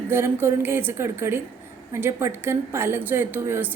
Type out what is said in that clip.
गरम करून घ्यायचं कडकडीत, म्हणजे पटकन पालक जो आहे तो व्यवस्थित.